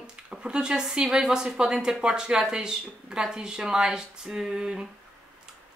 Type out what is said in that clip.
Produtos acessíveis, vocês podem ter portes grátis a mais de